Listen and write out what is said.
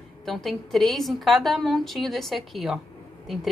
Então, tem 3 em cada montinho desse aqui, ó. Tem